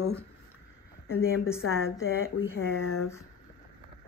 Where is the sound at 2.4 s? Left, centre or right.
Left.